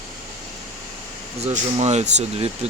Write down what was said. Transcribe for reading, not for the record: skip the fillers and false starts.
Зажимаються дві.